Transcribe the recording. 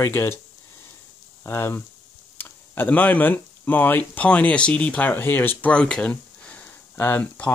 Very good. At the moment, my Pioneer CD player up here is broken.